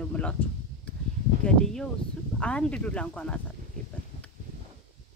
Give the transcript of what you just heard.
የምላችሁ። ገድየው እሱ አንድ ዱላ እንኳን አሳልፌበት።